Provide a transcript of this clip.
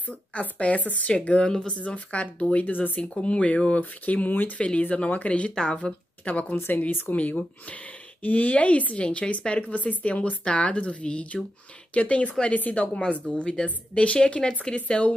As peças chegando, vocês vão ficar doidas, assim como eu. Eu fiquei muito feliz, eu não acreditava que estava acontecendo isso comigo. E é isso, gente. Eu espero que vocês tenham gostado do vídeo, que eu tenha esclarecido algumas dúvidas. Deixei aqui na descrição.